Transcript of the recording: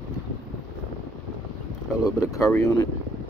Got a little bit of curry on it.